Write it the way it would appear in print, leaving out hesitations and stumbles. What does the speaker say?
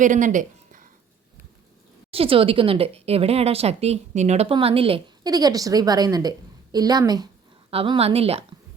വരുന്നുണ്ട്. ചോദിക്കുന്നുണ്ട്, എവിടെയാടാ ശക്തി, നിന്നോടൊപ്പം വന്നില്ലേ? ഇത് കേട്ട് ശ്രീ പറയുന്നുണ്ട്, ഇല്ല അമ്മേ, അവൻ വന്നില്ല.